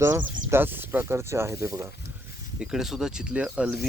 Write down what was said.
त्याच प्रकारचे आहे ते बघा. इकडे सुद्धा चितले अल्बी.